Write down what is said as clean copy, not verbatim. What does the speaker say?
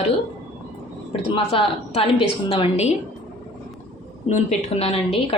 ఇప్పుడు తాలింపు వేసుకుందామండి. నూనె పెట్టుకున్నానండి.